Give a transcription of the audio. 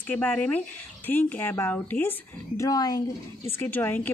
के बारे में? Think about his drawing. इसके ड्राइंग के।